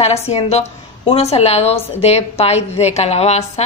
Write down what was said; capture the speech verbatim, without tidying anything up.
Haciendo unos helados de pie de calabaza.